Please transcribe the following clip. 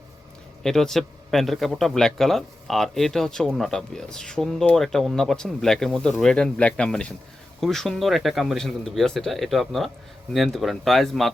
এটা হচ্ছে প্যান্টের কাপড়টা ব্ল্যাক কালার, আর এটা হচ্ছে ওড়নাটা ভিউয়ার্স। সুন্দর একটা ওড়না পাচ্ছেন ব্ল্যাকের মধ্যে, red and black combination, খুবই সুন্দর একটা কম্বিনেশন কিন্তু ভিউয়ার্স। এটা আপনারা নিয়ে নিতে পারেন। প্রাইস মাত্র।